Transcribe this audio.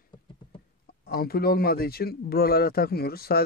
Ampul olmadığı için buralara takmıyoruz. Sadece